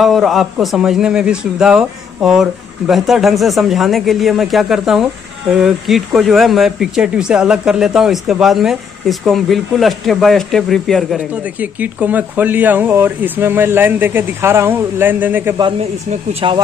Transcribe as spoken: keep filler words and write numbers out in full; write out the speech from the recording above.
और आपको समझने में भी सुविधा हो और बेहतर ढंग से समझाने के लिए मैं क्या करता हूँ, किट को जो है मैं पिक्चर ट्यूब से अलग कर लेता हूँ। इसके बाद में इसको हम बिल्कुल step by step repair करेंगे। तो देखिए किट को मैं खोल लिया हूँ और इसमें मैं लाइन देके दिखा रहा हूँ। लाइन देने के बाद में इसमें कुछ आवाज़।